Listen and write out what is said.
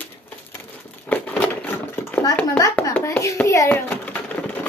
Bakma bakma. Bakmıyorum.